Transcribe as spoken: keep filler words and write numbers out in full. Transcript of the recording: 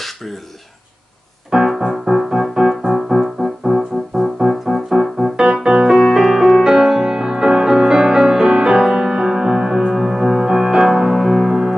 Spiel.